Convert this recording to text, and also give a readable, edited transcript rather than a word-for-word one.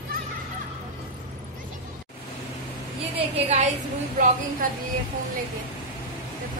ये देखिए guys, Ruhi blogging कर रही है फोन लेके। देखो।